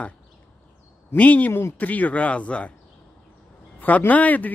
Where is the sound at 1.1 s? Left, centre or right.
Centre.